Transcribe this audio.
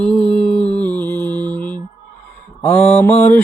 আমার।